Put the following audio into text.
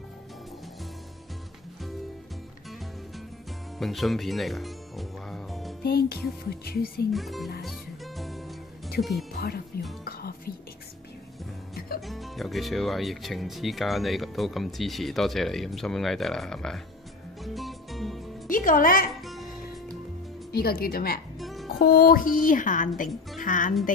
明信片嚟㗎。哦，哇！ Thank you for choosing Kurasu to be part of your coffee experience。尤其是話疫情之間，你都咁支持，多謝你咁心樣得啦，係咪？呢個呢，呢個叫做咩？Coffee 限定。